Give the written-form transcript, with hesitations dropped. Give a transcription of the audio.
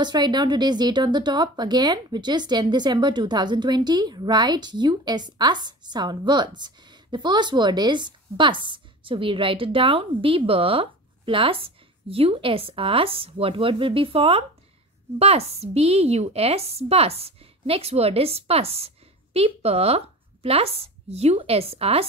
First, write down today's date on the top again, which is 10 December 2020. Write U-S-S sound words. The first word is bus. So we'll write it down. B, B plus U-S-S. What word will be formed? Bus. B-U-S, bus. Next word is pus. P, P plus U-S-S.